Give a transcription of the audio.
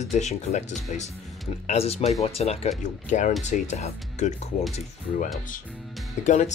Edition collector's piece, and as it's made by Tannaka, you're guaranteed to have good quality throughout. The gun